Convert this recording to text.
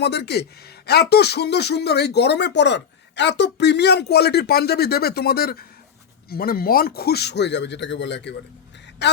তোমাদেরকে এত সুন্দর সুন্দর এই গরমে পরার এত প্রিমিয়াম কোয়ালিটির পাঞ্জাবি দেবে, তোমাদের মানে মন খুশ হয়ে যাবে, যেটাকে বলে একেবারে।